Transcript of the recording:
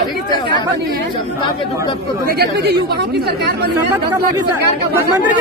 की सरकार बनी है, जनता के दुख दर्द को दूर तेजस्वी जी, युवाओं की सरकार बनी है, 10 लाख रोजगार का। मुख्यमंत्री।